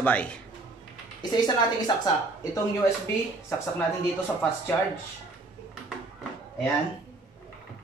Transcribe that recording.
Bye. Isa-isa natin isaksak. Itong USB, saksak natin dito sa fast charge. Ayan.